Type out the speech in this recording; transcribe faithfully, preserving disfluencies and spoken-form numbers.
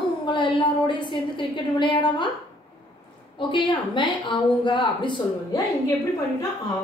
உங்களை எல்லாரோடையும் சேர்ந்து கிரிக்கெட் விளையாடவா? ஓகேயா? மே ஆவுங்க அப்படி சொல்லுவோம் இல்லையா? இங்கே எப்படி பண்ணிட்டோம்?